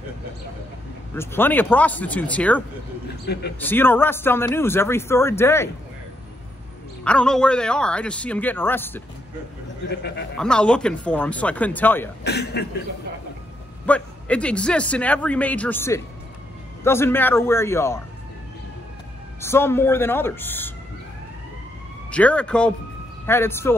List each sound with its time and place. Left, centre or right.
1.1 s a man's voice: centre
7.1 s a man's voice: centre
9.8 s speech: left
10.3 s a man's voice: centre
12.2 s speech: left
13.8 s a man's voice: centre
19.4 s speech: centre
22.1 s a man's voice: centre